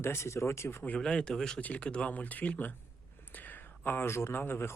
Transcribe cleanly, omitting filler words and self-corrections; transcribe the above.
10 років, уявляєте, вийшло тільки два мультфільми, а журнали виходили.